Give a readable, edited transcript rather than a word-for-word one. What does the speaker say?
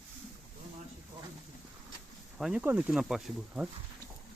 То наші коники. Файні коники на паші були, а?